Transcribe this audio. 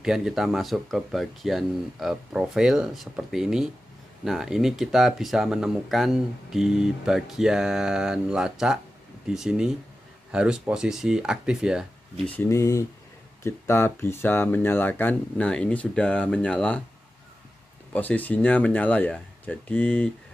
Kemudian kita masuk ke bagian profil seperti ini. Nah, ini kita bisa menemukan di bagian lacak di sini harus posisi aktif ya. Di sini kita bisa menyalakan. Nah, ini sudah menyala, posisinya menyala ya. Jadi